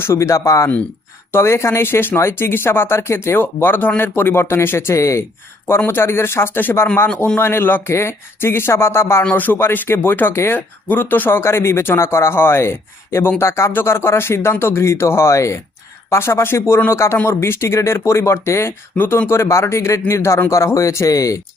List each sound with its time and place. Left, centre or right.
0.0 s speech: left
5.6 s speech: left
9.3 s speech: left
10.8 s speech: left